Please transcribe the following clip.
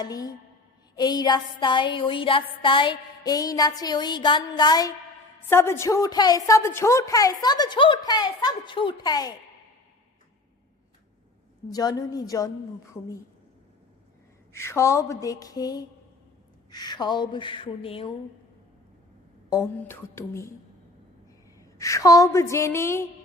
এই রাস্তায় ওই রাস্তায়, এই নাচে ওই গান গায়, সব ঝুট হ্যায়, সব ঝুট হ্যায়, সব ঝুট হ্যায়, সব ঝুট হ্যায়। জননী জন্মভূমি, সব দেখে সব শুনেও অন্ধ তুমি, সব জেনে।